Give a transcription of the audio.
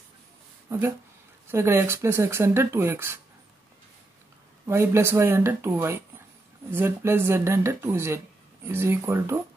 Okay, so ఇక్కడ X plus X అంటే 2x, y plus y అంటే 2y, Z plus Z అంటే 2z is equal to.